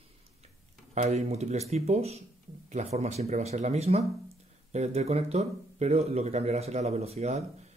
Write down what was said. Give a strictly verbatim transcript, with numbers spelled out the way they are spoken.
Hay múltiples tipos, la forma siempre va a ser la misma eh, del conector, pero lo que cambiará será la velocidad.